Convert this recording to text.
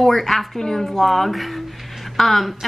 Afternoon vlog. And